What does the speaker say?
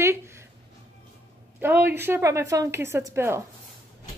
Oh, you should have brought my phone in case that's Bill.